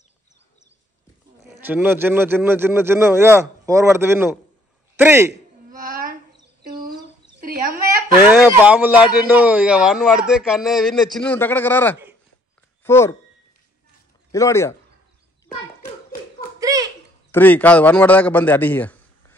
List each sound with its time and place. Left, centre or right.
1.4 s speech: centre
5.3 s babbling: right
7.4 s a sound: right
8.2 s a man's voice: centre
14.3 s speech: centre
16.5 s a sound: centre
17.3 s a man's voice: centre